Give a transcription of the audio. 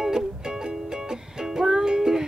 Why?